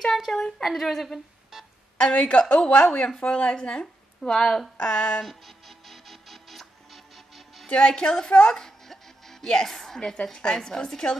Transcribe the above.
Giant jelly, and the door's open. And we got, oh wow, we have 4 lives now. Wow. Do I kill the frog? Yes. Yes, that's I'm supposed to kill the